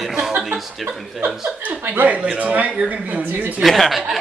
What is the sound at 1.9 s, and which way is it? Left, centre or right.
A man's voice, right.